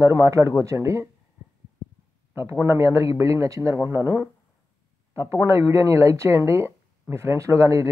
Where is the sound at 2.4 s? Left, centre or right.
Right.